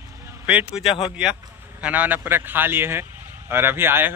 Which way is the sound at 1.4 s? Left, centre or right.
Centre.